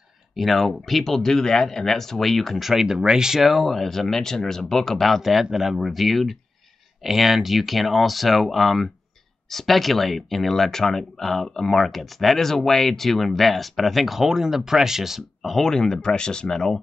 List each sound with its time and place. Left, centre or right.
0.4 s speech: centre
2.6 s speech: centre
3.3 s speech: centre
3.6 s speech: centre
5.2 s speech: centre
15.4 s speech: centre
16.0 s speech: left
16.4 s speech: centre